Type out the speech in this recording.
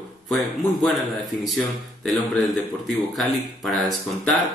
Fue muy buena la definición del hombre del Deportivo Cali para descontar.